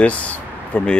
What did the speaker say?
This, for me,